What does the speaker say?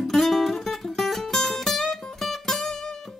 (no speech)